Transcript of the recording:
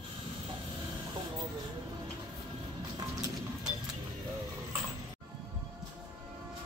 Không lo rồi.